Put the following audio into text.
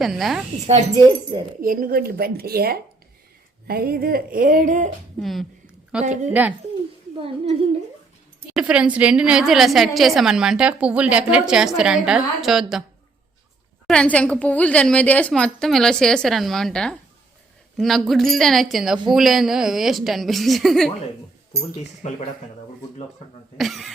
ఉందా? సెట్ చేస్తారు. ఎన్ని గుడ్లు పడ్డాయా? 5, 7. Okay, done. 12. Friends, రెండు అయితే ఇలా సెట్ చేసామన్నమాట. పువ్వులు డెకరేట్ చేస్తారంట, చూద్దాం ఫ్రెండ్స్. ఇంకా పువ్వులు దాని మీద వేసి మొత్తం ఇలా చేస్తారనమాట. నాకు గుడ్లు నచ్చింది, ఆ పువ్వులు ఏందో వేస్ట్ అనిపించింది. పువ్వులు తీసేసి మళ్ళీ పెడతాం కదా, అప్పుడు గుడ్లు వస్తుంటాయి.